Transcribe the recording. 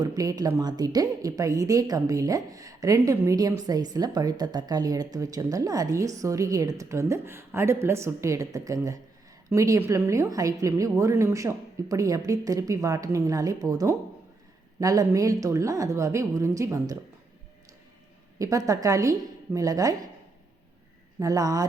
ஒரு பிளேட்டில் மாற்றிட்டு இப்போ இதே கம்பியில் 2 மீடியம் சைஸில் பழுத்த தக்காளி எடுத்து வச்சுருந்தாலும் அதையும் சொருகி எடுத்துகிட்டு வந்து அடுப்பில் சுட்டு எடுத்துக்கோங்க. மீடியம் ஃப்ளேம்லேயும் ஹை ஃப்ளேம்லேயும் ஒரு நிமிஷம் இப்படி எப்படி திருப்பி வாட்டினீங்கனாலே போதும், நல்லா மேல் தோல்லாம் அதுவாகவே உறிஞ்சி வந்துடும். இப்போ தக்காளி மிளகாய் நல்லா ஆறி.